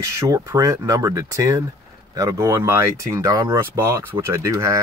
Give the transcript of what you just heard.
Short print numbered to 10. That'll go in my 18 Donruss box, which I do have.